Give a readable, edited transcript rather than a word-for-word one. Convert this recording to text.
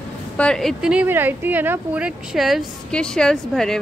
पर इतनी वैरायटी है ना, पूरे शेल्फ्स के शेल्फ्स भरे।